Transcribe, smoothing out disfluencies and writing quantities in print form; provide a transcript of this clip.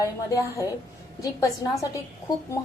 डाळीमध्ये आहे, जी पचनासाठी खूप.